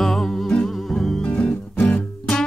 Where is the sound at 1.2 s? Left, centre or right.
Left.